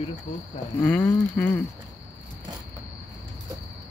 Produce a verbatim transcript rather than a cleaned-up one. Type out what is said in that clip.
Beautiful thing. Mm-hmm.